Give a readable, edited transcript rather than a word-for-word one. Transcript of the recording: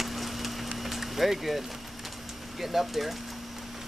Very good. Getting up there.